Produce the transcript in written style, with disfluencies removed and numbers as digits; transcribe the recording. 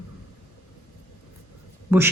Bu